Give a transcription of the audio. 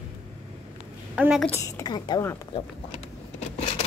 और मैं कुछ दिखाता हूँ आप लोगों को।